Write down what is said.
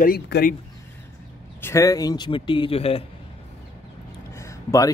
करीब करीब 6 इंच मिट्टी जो है बारिश।